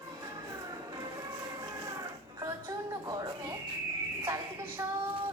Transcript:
প্রচন্ড গরমে চারিদিকে সব।